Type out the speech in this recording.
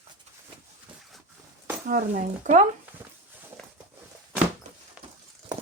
Гарненька.